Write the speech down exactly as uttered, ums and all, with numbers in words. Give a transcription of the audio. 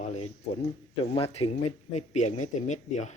เลยฝนจะมาถึงไม่ไม่เปียกแม้แต่เม็ดเดียว